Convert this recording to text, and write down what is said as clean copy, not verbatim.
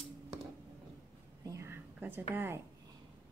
นี่ค่ะ ก็จะได้